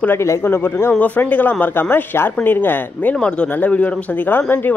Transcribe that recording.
இல்லாட்டி லைக் ஒன்று போட்டுருங்க. உங்கள் ஃப்ரெண்டுக்கெல்லாம் மறக்காமல் ஷேர் பண்ணிடுங்க. மேலும் அடுத்த ஒரு நல்ல வீடியோடும் சந்திக்கலாம். நன்றி.